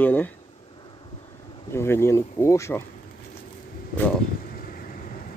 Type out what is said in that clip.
Né? De ovelhinha no coxo, ó. Ó.